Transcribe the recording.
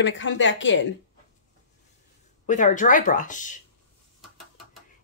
We're going to come back in with our dry brush.